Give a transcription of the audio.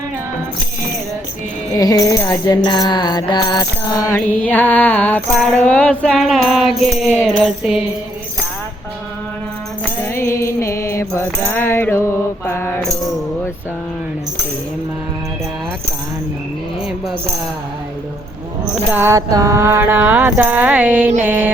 ઘેર છે. હે આજના દાતણિયા પાડોસણ ઘેર છે. દઈને બગાડો પાડોસણ તે મારા કાનને બગાડો. દાતણ દઈને.